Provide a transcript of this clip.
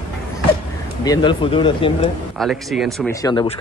Viendo el futuro siempre. Alex sigue en su misión de buscar.